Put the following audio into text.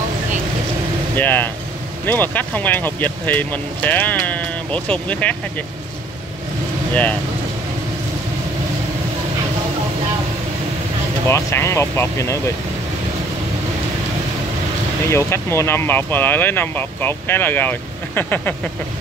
Dạ. Nếu mà khách không ăn hột vịt thì mình sẽ bổ sung cái khác hả chị? Dạ. Bỏ sẵn bọc bọc gì nữa bị. Ví dụ khách mua 5 bọc mà lại lấy 5 bọc cột cái là rồi.